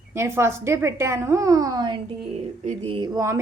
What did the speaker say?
నేను first day పెట్టాను. ఏంటి ఇది?